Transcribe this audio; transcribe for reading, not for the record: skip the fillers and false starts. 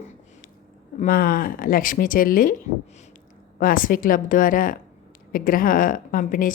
మా లక్ష్మీ చెల్లి వాసవి క్లబ్ ద్వారా విగ్రహ పంపిణీ.